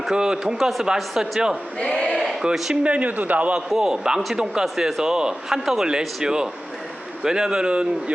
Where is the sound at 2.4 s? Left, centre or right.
Centre.